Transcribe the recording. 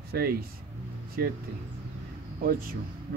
6, 7, 8.